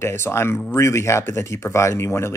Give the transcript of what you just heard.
Day. So I'm really happy that he provided me one of